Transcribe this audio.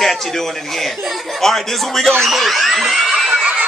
Got you doing it again. All right, this is what we gonna do.